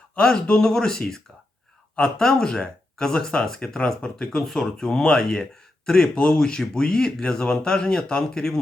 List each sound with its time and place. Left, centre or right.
0.4 s speech: centre
4.4 s speech: centre